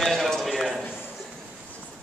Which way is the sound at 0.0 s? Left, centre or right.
Centre.